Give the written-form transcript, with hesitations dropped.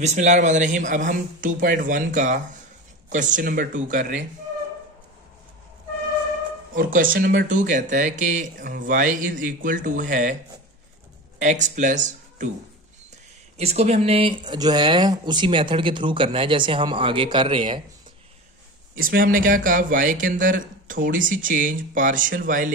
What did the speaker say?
बिस्मिल्लाहिर्रहमानिर्रहीम। अब हम 2.1 का क्वेश्चन नंबर 2 कर रहे हैं और क्वेश्चन नंबर 2 कहता है कि y is equal to है x plus 2। इसको भी हमने जो है उसी मेथड के थ्रू करना है जैसे हम आगे कर रहे हैं। इसमें हमने क्या कहा, y के अंदर थोड़ी सी change partial y।